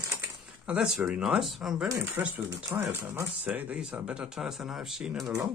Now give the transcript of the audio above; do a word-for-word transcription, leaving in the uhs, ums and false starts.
Now that's very nice. I'm very impressed with the tires, I must say. These are better tires than I've seen in a long